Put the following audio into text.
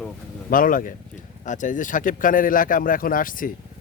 ভালো লাগে। আচ্ছা, এই যে শাকিব খানের এলাকা আমরা এখন আসছি,